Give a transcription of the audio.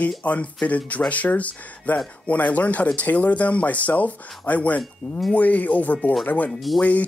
Unfitted dress shirts that when I learned how to tailor them myself, I went way overboard. I went way